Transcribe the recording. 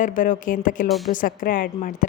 ಬರೋಕೆ ಅಂತ ಕೆಲವೊಬ್ಬರು ಸಕ್ಕರೆ ಆ್ಯಡ್ ಮಾಡ್ತಾರೆ.